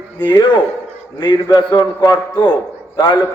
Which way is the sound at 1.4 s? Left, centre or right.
Left.